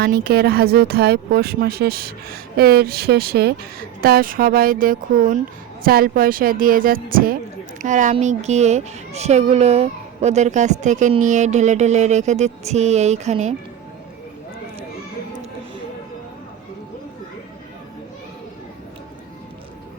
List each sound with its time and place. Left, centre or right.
0.0 s a woman's voice: right